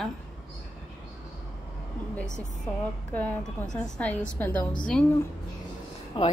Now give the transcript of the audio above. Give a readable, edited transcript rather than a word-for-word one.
Vamos ver se foca. Tá começando a sair os pendãozinhos. Ó,